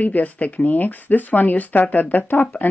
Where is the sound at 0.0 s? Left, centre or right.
Left.